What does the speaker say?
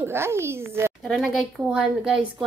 Guys. Tara na guys, kuha guys, kuha.